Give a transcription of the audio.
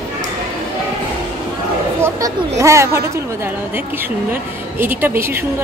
Photo তুলে। হ্যাঁ, photo তুলবো, দাঁড়াও। দেখ কি সুন্দর, এই দিকটা বেশি সুন্দর।